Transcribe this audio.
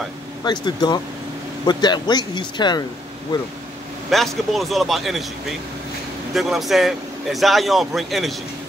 Likes to dunk, but that weight he's carrying with him. Basketball is all about energy, B. You dig what I'm saying? And Zion bring energy.